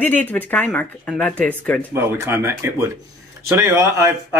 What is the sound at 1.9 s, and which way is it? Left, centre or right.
A man's voice, centre.